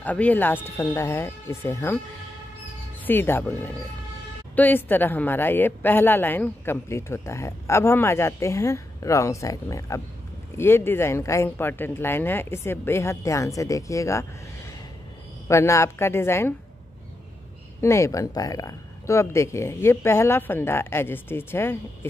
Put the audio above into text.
अब ये लास्ट फंदा है, इसे हम सीधा बुन लेंगे। तो इस तरह हमारा ये पहला लाइन कंप्लीट होता है। अब हम आ जाते हैं रॉन्ग साइड में। अब ये डिज़ाइन का इम्पॉर्टेंट लाइन है, इसे बेहद ध्यान से देखिएगा वरना आपका डिज़ाइन नहीं बन पाएगा। तो अब देखिए ये पहला फंदा एज स्टिच है।